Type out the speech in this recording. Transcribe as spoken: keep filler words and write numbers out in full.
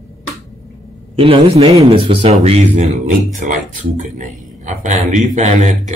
You know, his name is for some reason linked to like Tooka name. I find, do you find that?